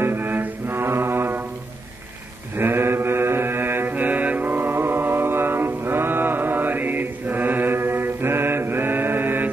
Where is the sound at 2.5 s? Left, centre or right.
Right.